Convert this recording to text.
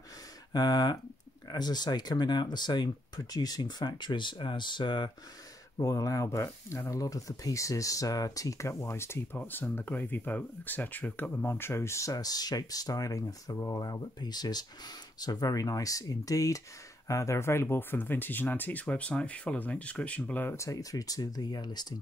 As I say, coming out the same producing factories as Royal Albert, and a lot of the pieces, teacup wise, teapots and the gravy boat, etc., have got the Montrose shape styling of the Royal Albert pieces. So very nice indeed. They're available from the Vintage and Antiques website. If you follow the link description below, it'll take you through to the listing.